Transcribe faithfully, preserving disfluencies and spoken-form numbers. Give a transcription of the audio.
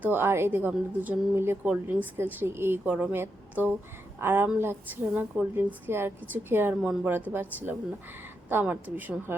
তো আর এই দেখো, আমরা দুজন মিলে কোল্ড ড্রিঙ্কস খেলছি। এই গরমে এত আরাম লাগছিল না কোল্ড ড্রিঙ্কস খেয়ে, আর কিছু খেয়ে আর মন ভরাতে পারছিলাম না। তো আমার তো ভীষণ ভালো।